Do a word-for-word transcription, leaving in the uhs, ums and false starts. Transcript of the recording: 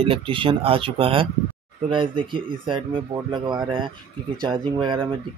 Electrician आ चुका है। तो गाइस देखिए इस साइड में बोर्ड लगवा रहे हैं क्योंकि चार्जिंग वगैरह में।